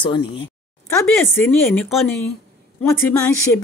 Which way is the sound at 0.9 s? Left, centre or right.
Centre.